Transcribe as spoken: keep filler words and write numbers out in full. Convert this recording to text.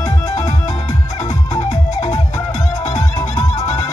(no speech)